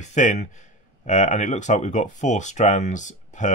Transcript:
Thin, and it looks like we've got 4 strands per